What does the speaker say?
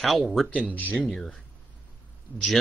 Cal Ripken Jr.